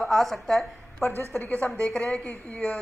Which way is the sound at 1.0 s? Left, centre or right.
Left.